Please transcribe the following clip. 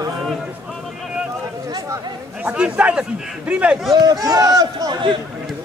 Hakim, tijd Hakim. 3 meter.